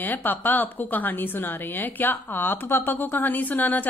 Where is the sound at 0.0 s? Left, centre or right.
Left.